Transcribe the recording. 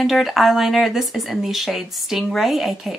Eyeliner. This is in the shade Stingray, aka